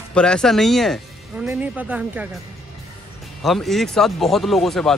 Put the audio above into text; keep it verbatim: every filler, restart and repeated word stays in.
पर ऐसा नहीं है, उन्हें नहीं पता हम क्या कर रहे हैं। हम एक साथ बहुत लोगों से बात।